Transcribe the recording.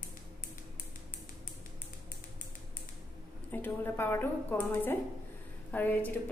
এইটো হ'লে পাৱাৰটো কম হৈ যায়। আৰু এই যিটো